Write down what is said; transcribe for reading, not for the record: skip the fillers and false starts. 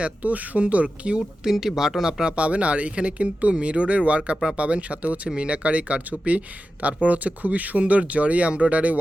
এত সুন্দর কিউট তিনটি বাটন আপনারা পাবেন। আর এখানে কিন্তু মিররের ওয়ার্ক আপনারা পাবেন, সাথে হচ্ছে মিনাকারি কারচুপি, তারপর হচ্ছে খুবই সুন্দর জরি এমব্রয়ডারি।